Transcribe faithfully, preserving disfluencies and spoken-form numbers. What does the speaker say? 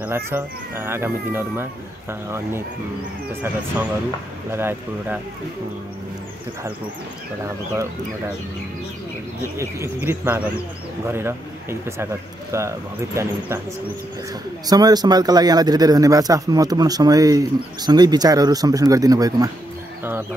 लाग्छ। आगामी दिनहरूमा अन्य पेसागत सङ्घहरू लगायतको एउटा त्यो खालको एउटा हाम्रो एउटा एकीकृत मागहरू गरेर यही पेसागतका भवितका निमित्त हामी सबै जुट्नेछौँ। समय र संवादका लागि यहाँलाई धेरै धेरै धन्यवाद छ, आफ्नो महत्त्वपूर्ण समयसँगै विचारहरू सम्प्रेषण गरिदिनु भएकोमा।